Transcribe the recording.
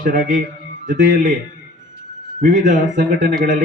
ಜೊತೆಯಲ್ಲಿ ವಿವಿಧ ಸಂಘಟನೆಗಳಲ್ಲಿ.